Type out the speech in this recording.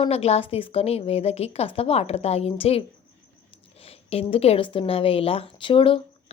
ఉన్న గ్లాస్ తీసుకొని వేదకి కాస్త వాటర్ తాగించి, ఎందుకు ఏడుస్తున్నావే ఇలా చూడు.